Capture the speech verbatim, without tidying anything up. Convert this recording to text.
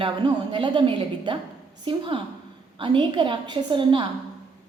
ಅವನು ನೆಲದ ಮೇಲೆ ಬಿದ್ದ. ಸಿಂಹ ಅನೇಕ ರಾಕ್ಷಸರನ್ನು.